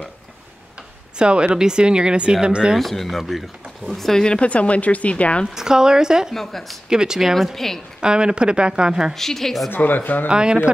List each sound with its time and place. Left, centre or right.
1.1 s speech: centre
2.8 s speech: centre
4.2 s speech: left
5.5 s speech: centre
6.3 s speech: centre
6.9 s speech: centre
7.5 s a woman's voice: centre
8.0 s speech: centre
9.1 s speech: centre
9.7 s speech: left
10.2 s speech: centre